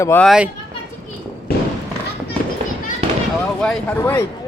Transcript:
ભાઈ, આવો ભાઈ, હારું ભાઈ.